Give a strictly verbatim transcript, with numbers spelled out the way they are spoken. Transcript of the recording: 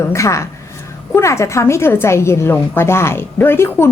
ค่ะ คุณอาจจะทำให้เธอใจเย็นลงก็ได้ โดยที่คุณ